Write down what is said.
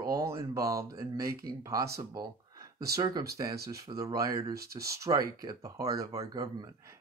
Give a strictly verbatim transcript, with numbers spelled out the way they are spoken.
All involved in making possible the circumstances for the rioters to strike at the heart of our government.